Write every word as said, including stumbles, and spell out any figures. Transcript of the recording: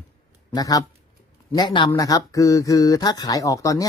นะครับ แนะนำนะครับคือคือถ้าขายออกตอนเนี้ย